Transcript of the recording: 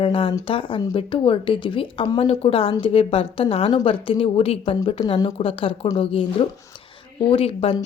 ಅಂತ ಅಂದ್ಬಿಟ್ಟು ಹೊರಟಿದ್ವಿ. ಅಮ್ಮನೂ ಕೂಡ on the way ಬರ್ತಾ, ನಾನು ಬರ್ತೀನಿ, ಊರಿಗೆ ಬಂದುಬಿಟ್ಟು ನಾನು ಕೂಡ ಕರ್ಕೊಂಡೋಗಿ ಅಂದರು. ಊರಿಗೆ ಬಂದು.